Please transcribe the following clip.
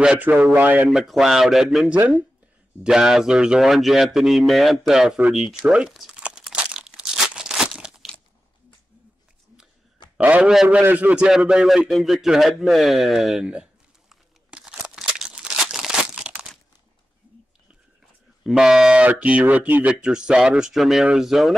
Retro Ryan McLeod, Edmonton. Dazzlers Orange Anthony Mantha for Detroit. Award winners for the Tampa Bay Lightning, Victor Hedman. Marquee rookie Victor Soderstrom, Arizona.